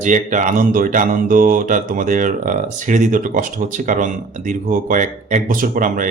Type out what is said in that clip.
যে একটা আনন্দ, এটা আনন্দটা তোমাদের ছেড়ে দিতে একটু কষ্ট হচ্ছে, কারণ দীর্ঘ এক বছর পর আমরা।